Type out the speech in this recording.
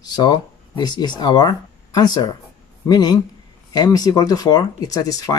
So this is our answer, meaning m is equal to 4, it satisfies.